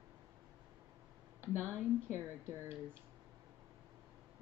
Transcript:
9 characters.